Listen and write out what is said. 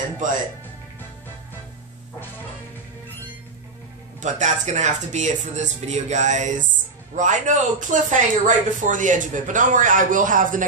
But that's gonna have to be it for this video, guys. I know, cliffhanger right before the edge of it. But don't worry, I will have the next.